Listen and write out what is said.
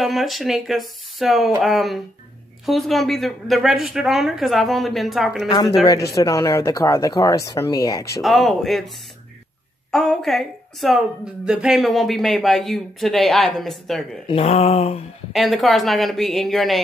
So much, Shanika. So, who's going to be the registered owner? Because I've only been talking to Mr. I'm the registered owner of the car. The car is for me, actually. Oh, okay. So the payment won't be made by you today either, Mr. Thurgood. No. And the car's not going to be in your name.